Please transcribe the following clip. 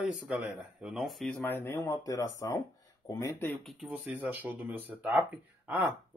É isso, galera. Eu não fiz mais nenhuma alteração. Comenta aí o que que vocês achou do meu setup. Ah,